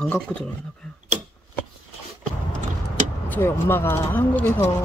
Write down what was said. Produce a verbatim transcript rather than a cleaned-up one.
안 갖고 들어왔나 봐요. 저희 엄마가 한국에서.